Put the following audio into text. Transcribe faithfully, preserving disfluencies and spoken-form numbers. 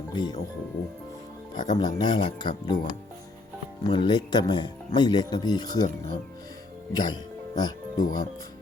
พี่โอ้โห พระกำลังน่ารักครับดูครับ เหมือนเล็กแต่แหม่ไม่เล็กนะพี่เครื่องนะครับ ใหญ่นะดูครับ